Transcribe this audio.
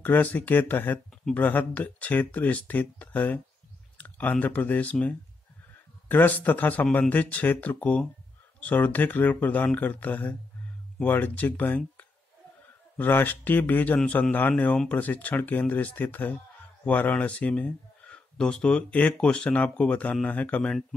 कृषि के तहत बृहद क्षेत्र स्थित है आंध्र प्रदेश में। कृषि तथा संबंधित क्षेत्र को सर्वाधिक ऋण प्रदान करता है वाणिज्यिक बैंक। राष्ट्रीय बीज अनुसंधान एवं प्रशिक्षण केंद्र स्थित है वाराणसी में। दोस्तों एक क्वेश्चन आपको बताना है कमेंट।